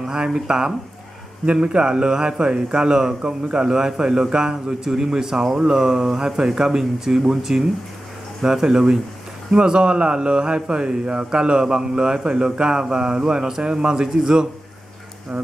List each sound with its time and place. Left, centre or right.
0.0 s a man's voice: right
1.4 s a man's voice: right; by 14.5 s centre